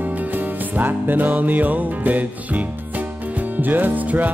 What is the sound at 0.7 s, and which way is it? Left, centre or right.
Music, right.